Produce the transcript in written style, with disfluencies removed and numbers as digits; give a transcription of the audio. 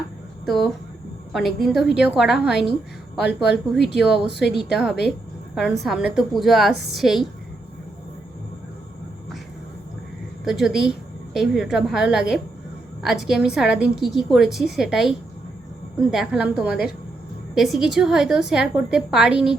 তো অনেক দিন তো ভিডিও করা হয়নি, অল্প অল্প ভিডিও অবশ্যই দিতে হবে, কারণ সামনে তো পুজো আসছেই। তো যদি এই ভিডিওটা ভালো লাগে, আজকে আমি সারাদিন কি কি করেছি সেটাই দেখালাম তোমাদের। বেশি কিছু হয়তো শেয়ার করতে পারিনি।